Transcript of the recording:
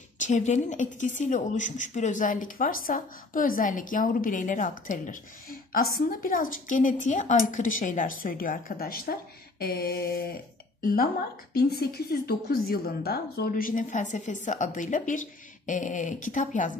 Çevrenin etkisiyle oluşmuş bir özellik varsa bu özellik yavru bireylere aktarılır. Aslında birazcık genetiğe aykırı şeyler söylüyor arkadaşlar. Lamarck 1809 yılında Zoolojinin Felsefesi adıyla bir kitap yazmış.